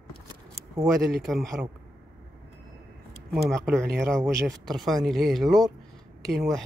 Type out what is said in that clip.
هو هذا اللي كان محروق. المهم عقلوا عليه، راه هو جاي في الطرفاني لهيه اللور كاين واحد.